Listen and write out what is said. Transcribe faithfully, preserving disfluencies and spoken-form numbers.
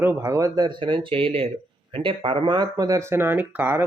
భగవద్ దర్శనం చేయలేరు. అంటే పరమాత్మ దర్శనానికి కారకులు.